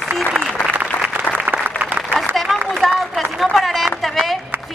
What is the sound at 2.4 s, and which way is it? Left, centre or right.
Run, centre.